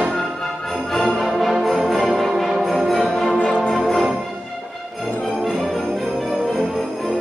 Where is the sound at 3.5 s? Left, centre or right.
Centre.